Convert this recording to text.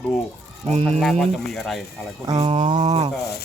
ดูของข้างล่างว่าจะมีอะไรอะไรพวก อ๋อ นี้แล้วก็